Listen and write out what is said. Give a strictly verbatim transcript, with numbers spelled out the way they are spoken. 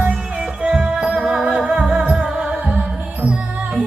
เจอ ที่ให้